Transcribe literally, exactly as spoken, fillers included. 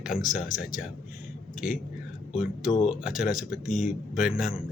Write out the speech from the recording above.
Gangsa saja. Okey. Untuk acara seperti berenang.